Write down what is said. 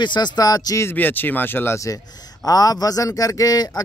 सस्ता, चीज़ भी अच्छी माशाल्लाह से। आप वज़न करके।